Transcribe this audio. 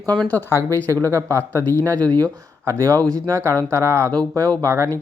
Comment তো থাকবেই, সেগুলোকে পাত্তা দিই না যদিও, আর দেওয়া উচিত নয়, কারণ তারা আদৌ উপায়েও বাগানি।